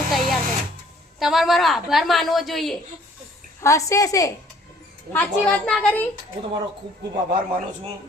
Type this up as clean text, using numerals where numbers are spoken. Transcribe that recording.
તૈયાર થઈ. તમારે મારો આભાર માનવો જોઈએ. હસે છે, સાચી વાત ના કરી? હું તમારો ખૂબ ખૂબ આભાર માનું છું.